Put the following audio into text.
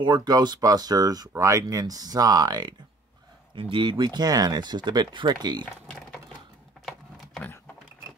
Four Ghostbusters riding inside. Indeed we can. It's just a bit tricky.